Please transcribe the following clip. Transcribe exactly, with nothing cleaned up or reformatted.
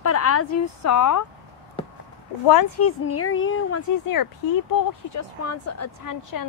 But as you saw, once he's near you, once he's near people, he just wants attention.